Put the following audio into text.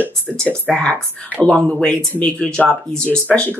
The tips, the hacks along the way to make your job easier, especially.